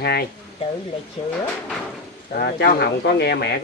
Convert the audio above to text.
Hai. Tự là sữa. Cháu Hồng có nghe mẹ.